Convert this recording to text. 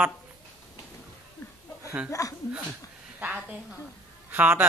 ត់ តើទេហត់។ ហត់។